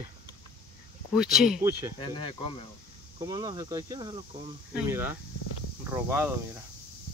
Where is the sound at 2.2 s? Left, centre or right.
Centre.